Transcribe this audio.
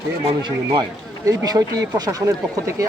ময়মনসিংহে নয়। এই বিষয়টি প্রশাসনের পক্ষ থেকে।